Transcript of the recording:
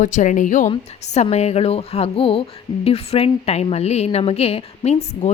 ಗೋಚರಣೆಯು ಸಮಯಗಳು ಹಾಗೂ ಡಿಫ್ರೆಂಟ್ ಟೈಮಲ್ಲಿ ನಮಗೆ ಮೀನ್ಸ್.